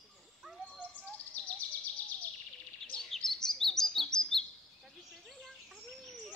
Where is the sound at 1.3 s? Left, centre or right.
Left.